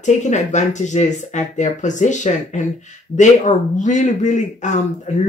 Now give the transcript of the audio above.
Taking advantages at their position, and they are really, really